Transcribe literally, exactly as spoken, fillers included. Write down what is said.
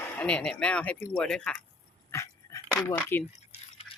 อันเนี้ยเนี่ยแม่เอาให้พี่วัวด้วยค่ะอ่ะอ่ะพี่วัวกิน